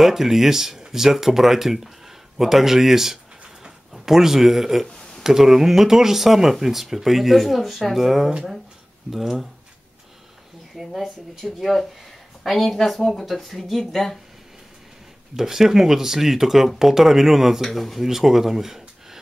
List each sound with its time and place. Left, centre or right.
0.0 s speech: centre
4.8 s a sound: centre
5.2 s speech: centre
10.8 s speech: centre
15.3 s speech: centre